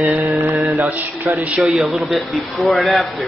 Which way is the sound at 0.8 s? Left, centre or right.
Right.